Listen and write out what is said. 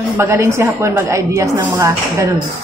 Magaling si Hapon mag-ideas ng mga ganun.